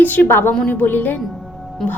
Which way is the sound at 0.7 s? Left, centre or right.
Left.